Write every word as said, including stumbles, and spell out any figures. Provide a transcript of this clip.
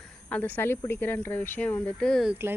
அந்த சளி பிடிக்கிறன்ற விஷயம் வந்துட்டு கிளைம்.